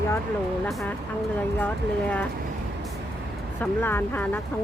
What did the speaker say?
ยอชต์หรูนะคะ ทั้งเรือยอชต์เรือ สำราญพานักท่อง